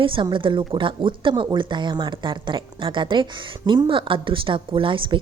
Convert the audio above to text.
ಸಂಬಳದಲ್ಲೂ ಕೂಡ ಉತ್ತಮ ಉಳಿತಾಯ ಮಾಡ್ತಾ ಇರ್ತಾರೆ. ಹಾಗಾದರೆ ನಿಮ್ಮ ಅದೃಷ್ಟ ಕೂಲಾಯಿಸಬೇಕು.